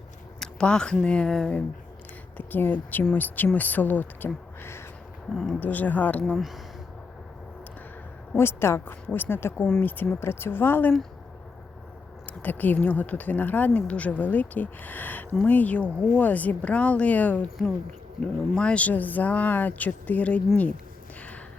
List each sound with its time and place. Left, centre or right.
0.3 s a sound: centre
1.0 s speech: centre
2.4 s speech: left
5.3 s speech: centre
5.5 s speech: left
6.3 s speech: centre
8.4 s speech: left
12.2 s speech: left